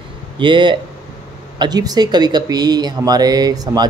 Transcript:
ये अजीब से कभी कभी हमारे समाज।